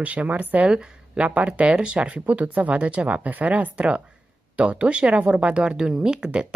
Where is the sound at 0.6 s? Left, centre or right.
Centre.